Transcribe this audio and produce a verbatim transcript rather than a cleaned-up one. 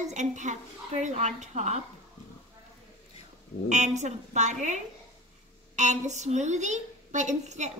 And peppers on top. Ooh. And some butter and a smoothie, but instead.